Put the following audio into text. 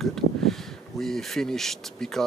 Good. We finished because.